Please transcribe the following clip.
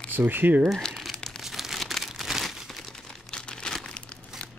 So here